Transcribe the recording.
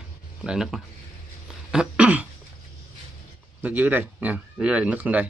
Đây nứt nè. Nứt dưới đây nha, dưới đây nứt lên đây.